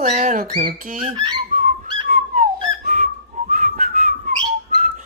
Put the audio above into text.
Little cookie.